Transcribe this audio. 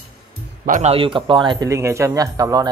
Bác nào yêu cặp loa này thì liên hệ cho em nhé. Cặp loa này.